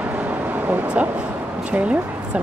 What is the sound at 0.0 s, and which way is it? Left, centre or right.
Vehicle, right.